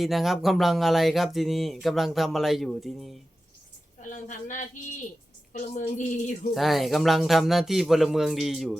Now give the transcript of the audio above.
นะครับกำลังอะไรครับทีนี้กำลังทำอะไรอยู่ทีนี้ กำลังทำหน้าที่พลเมืองดีอยู่ ใช่กำลังทำหน้าที่พลเมืองดีอยู่